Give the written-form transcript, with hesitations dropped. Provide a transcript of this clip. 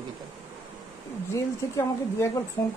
Jail থেকে আমাকে দু একবার ফোন।